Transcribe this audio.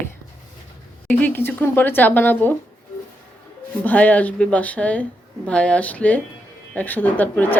দেখি কিছুক্ষণ পরে চা বানাবো, ভাই আসবে বাসায়, ভাই আসলে একসাথে তারপরে চা।